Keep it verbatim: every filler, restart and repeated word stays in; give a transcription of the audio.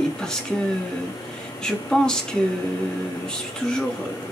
Parce que je pense que je suis toujours.